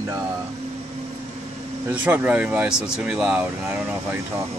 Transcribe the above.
There's a truck driving by, so it's gonna be loud, and I don't know if I can talk.